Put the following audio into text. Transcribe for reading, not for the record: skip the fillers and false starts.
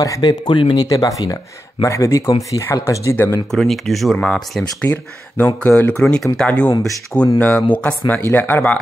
مرحبا بكل من يتابع فينا، مرحبا بكم في حلقة جديدة من chronique du jour مع عبد السلام شقير. Donc ال chronique متاع اليوم باش تكون مقسمة إلى أربع.